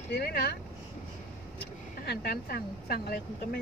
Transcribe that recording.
ดีไหมนะ อาหารตามสั่ง สั่งอะไรคุณก็ไม่